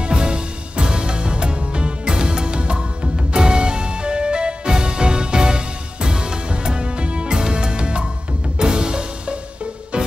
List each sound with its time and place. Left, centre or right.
0.0 s music: right